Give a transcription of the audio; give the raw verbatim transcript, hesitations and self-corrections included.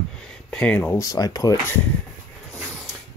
panels, I put